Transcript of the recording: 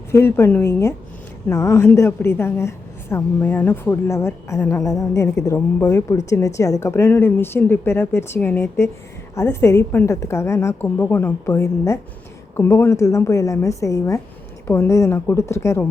Feel பண்ணுவீங்க. நான் வந்து அப்படி தாங்க, செம்மையான ஃபுட் லவர். அதனால தான் வந்து எனக்கு இது ரொம்பவே பிடிச்சிருந்துச்சி. அதுக்கப்புறம் என்னுடைய மிஷின் ரிப்பேராக போயிடுச்சுங்க நேற்று. அதை சரி பண்ணுறதுக்காக நான் கும்பகோணம் போயிருந்தேன். கும்பகோணத்தில் தான் போய் எல்லாமே செய்வேன். இப்போ வந்து இதை நான் கொடுத்துருக்கேன். ரொம்ப.